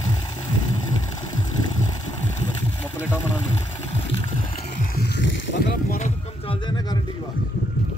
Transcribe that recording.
प्लेटा बना 15-12 से कम चल जाए ना, गारंटी की बात।